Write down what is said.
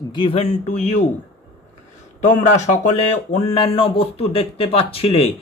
given to you. তোমরা সকলে অন্যান্য বস্তু দেখতে পাচ্ছিলে।